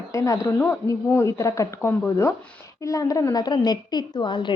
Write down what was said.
ಬಟ್ಟೆನಾದ್ರೂ ನೀವು ಈ ಥರ ಕಟ್ಕೊಬೋದು. ಇಲ್ಲಾಂದರೆ ನನ್ನ ಹತ್ರ ನೆಟ್ಟಿತ್ತು ಆಲ್ರೆಡಿ.